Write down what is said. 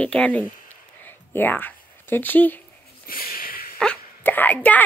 Again, and yeah. Did she? Ah, die, die.